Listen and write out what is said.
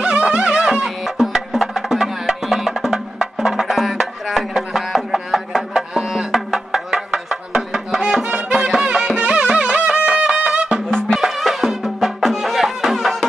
ಸಮರ್ಪಯಾಮಿ.